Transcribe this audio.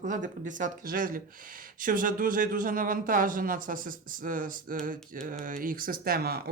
Сказати по десятки жезлів, що вже дуже і дуже навантажена ця їх система.